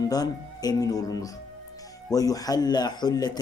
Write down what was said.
Emin olunur. Ve yuhalla.